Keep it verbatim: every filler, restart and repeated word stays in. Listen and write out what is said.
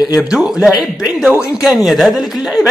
يبدو لاعب عنده إمكانيات، هذا اللاعب.